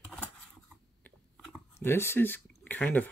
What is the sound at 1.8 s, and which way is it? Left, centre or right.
Speech, centre.